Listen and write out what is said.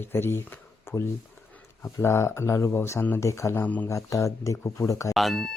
करी फुल आपला लालू भाऊसांना देखाला. मग आता देखू पुढं काय. One.